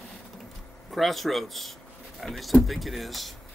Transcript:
Crossroads. At least I think it is.